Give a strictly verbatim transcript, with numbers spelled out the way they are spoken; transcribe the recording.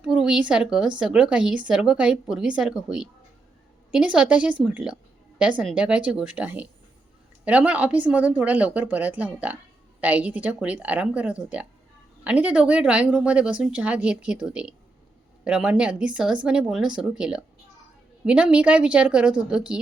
पूर्वीसारखं सगळं काही, सर्व काही पूर्वीसारखं होईल, तिने स्वतःशीच म्हटलं. त्या संध्याकाळची गोष्ट आहे. रमण ऑफिसमधून थोडा लवकर परतला होता. ताईजी तिच्या खोलीत आराम करत होत्या आणि ते दोघेही ड्रॉइंग रूममध्ये बसून चहा घेत घेत होते. रमणने अगदी सहजपणे बोलणं सुरू केलं, "वीणा, मी काय विचार करत होतो की.